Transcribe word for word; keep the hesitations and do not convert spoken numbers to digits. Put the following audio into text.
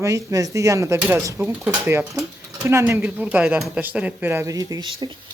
Ama yetmezdi. Yanına da birazcık bugün köfte yaptım. Dün annemgil buradaydı arkadaşlar. Hep beraber yedik içtik.